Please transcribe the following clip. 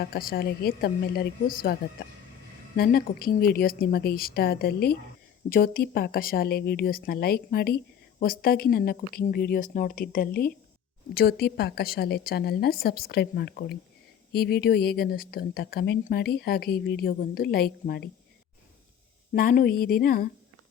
ಪಾಕಶಾಲೆಗೆ ತಮ್ಮೆಲ್ಲರಿಗೂ ಸ್ವಾಗತ. ನನ್ನ ಕುಕ್ಕಿಂಗ್ ವೀಡಿಯೋಸ್ ನಿಮಗೆ ಇಷ್ಟ ಆದಲ್ಲಿ ಜ್ಯೋತಿ ಪಾಕಶಾಲೆ ವೀಡಿಯೋಸ್ನ ಲೈಕ್ ಮಾಡಿ. ಹೊಸದಾಗಿ ನನ್ನ ಕುಕ್ಕಿಂಗ್ ವೀಡಿಯೋಸ್ ನೋಡ್ತಿದ್ದಲ್ಲಿ ಜ್ಯೋತಿ ಪಾಕಶಾಲೆ ಚಾನಲ್ನ ಸಬ್ಸ್ಕ್ರೈಬ್ ಮಾಡ್ಕೊಳ್ಳಿ. ಈ ವಿಡಿಯೋ ಹೇಗನ್ನಿಸ್ತು ಅಂತ ಕಮೆಂಟ್ ಮಾಡಿ, ಹಾಗೆ ಈ ವಿಡಿಯೋಗೊಂದು ಲೈಕ್ ಮಾಡಿ. ನಾನು ಈ ದಿನ